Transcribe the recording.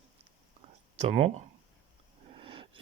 Тому.